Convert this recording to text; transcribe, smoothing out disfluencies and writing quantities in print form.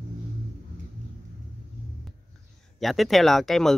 Dạ tiếp theo là cây 10.